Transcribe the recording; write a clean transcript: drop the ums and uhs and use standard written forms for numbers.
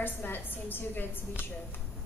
First met seemed too good to be true.